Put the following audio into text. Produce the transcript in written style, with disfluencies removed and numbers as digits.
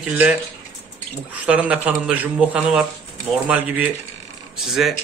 Şekilde bu kuşların da kanında jumbo kanı var. Normal gibi size.